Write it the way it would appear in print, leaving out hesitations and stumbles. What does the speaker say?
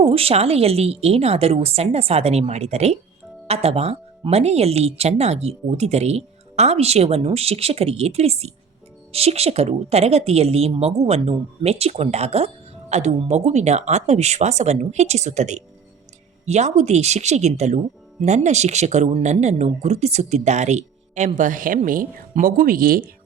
ಶಾಲೆಯಲ್ಲಿ ಏನಾದರೂ ಸಣ್ಣ ಸಾಧನೆ ಮಾಡಿದರೆ ಅಥವಾ ಮನೆಯಲ್ಲಿ ಚೆನ್ನಾಗಿ ಓದಿದರೆ ಆ ವಿಷಯವನ್ನು ಶಿಕ್ಷಕರಿಗೆ ತಿಳಿಸಿ. ಶಿಕ್ಷಕರು ತರಗತಿಯಲ್ಲಿ ಮಗುವನ್ನು ಮೆಚ್ಚಿಕೊಂಡಾಗ ಅದು ಮಗುವಿನ ಆತ್ಮವಿಶ್ವಾಸವನ್ನು ಹೆಚ್ಚಿಸುತ್ತದೆ. ಯಾವುದೇ ಶಿಕ್ಷೆಗಿಂತಲೂ ನನ್ನ ಶಿಕ್ಷಕರು ನನ್ನನ್ನು ಗುರುತಿಸುತ್ತಿದ್ದಾರೆ ಎಂಬ ಹೆಮ್ಮೆ ಮಗುವಿಗೆ.